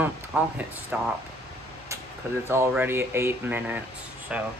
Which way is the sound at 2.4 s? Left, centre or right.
Centre.